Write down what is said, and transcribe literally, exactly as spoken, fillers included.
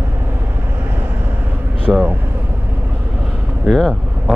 So, yeah.